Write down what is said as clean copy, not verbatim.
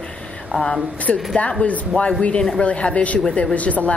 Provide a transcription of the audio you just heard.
So that was why we didn't really have issue with it, was just allow.